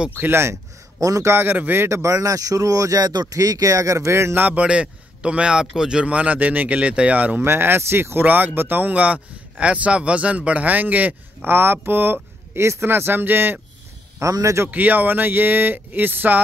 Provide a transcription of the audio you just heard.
खिलाएं। उनका अगर वेट बढ़ना शुरू हो जाए तो ठीक है, अगर वेट ना बढ़े तो मैं आपको जुर्माना देने के लिए तैयार हूँ। मैं ऐसी खुराक बताऊंगा, ऐसा वज़न बढ़ाएंगे आप, इस तरह समझें हमने जो किया हुआ ना ये इस साल।